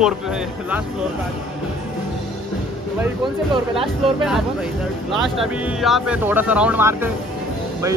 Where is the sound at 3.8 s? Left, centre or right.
Centre.